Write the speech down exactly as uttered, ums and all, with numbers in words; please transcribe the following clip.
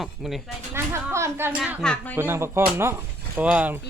มื้อนี้ นั่งพักผ่อนกัน นั่งพักหน่อย เพิ่นนั่งพักผ่อนเนาะเพราะว่า